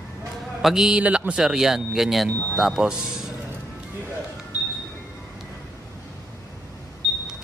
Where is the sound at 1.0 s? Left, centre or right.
Centre.